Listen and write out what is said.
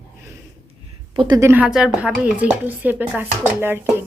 প্রতিদিন হাজার ভাবি যে একটু সেপে কাজ করলে আর কি।